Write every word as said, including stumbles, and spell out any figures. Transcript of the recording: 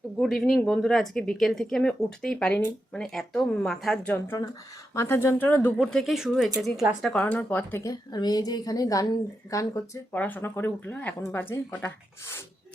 Good evening বন্ধুরা, আজকে বিকেল থেকে আমি উঠতেই পারিনি, মানে এত মাথার যন্ত্রণা, মাথার যন্ত্রণা দুপুর থেকেই শুরু হয়েছে আজকে ক্লাসটা করানোর পর থেকে। আর মেয়ে যে এখানে গান গান করছে, পড়াশোনা করে উঠলো, এখন বাজে কটা?